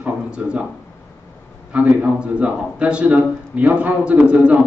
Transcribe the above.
套用遮罩，它可以套用遮罩哈。但是呢，你要套用这个遮罩。